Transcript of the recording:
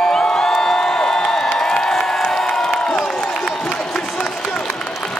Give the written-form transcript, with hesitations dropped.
One hand up like this, let's go.